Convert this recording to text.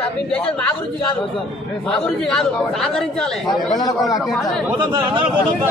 మేము చేసేది మా గురించి కాదు, మా గురించి కాదు, సహకరించాలి.